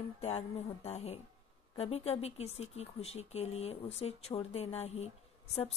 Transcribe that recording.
त्याग में होता है। कभी कभी किसी की खुशी के लिए उसे छोड़ देना ही सबसे।